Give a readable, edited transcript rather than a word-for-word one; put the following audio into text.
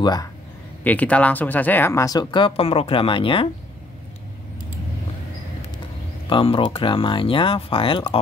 Oke, kita langsung saja ya masuk ke pemrogramannya. Pemrogramannya file.